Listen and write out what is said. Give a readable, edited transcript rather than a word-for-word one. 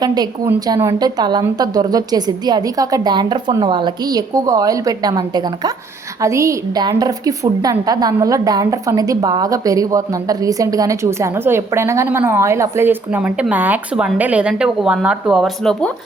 కంటే ఎక్కువ ఉంచాను అంటే తలంతా దురదొచ్చేసిద్ది. అది కాక డాండ్రఫ్ ఉన్న వాళ్ళకి ఎక్కువగా ఆయిల్ పెట్టామంటే కనుక అది డాండ్రఫ్కి ఫుడ్ అంట. దానివల్ల డాండ్రఫ్ అనేది బాగా పెరిగిపోతుందంట. రీసెంట్గానే చూశాను. సో ఎప్పుడైనా కానీ మనం ఆయిల్ అప్లై చేసుకున్నామంటే max 1 day లేదంటే ఒక 1 or 2 hours లోపు.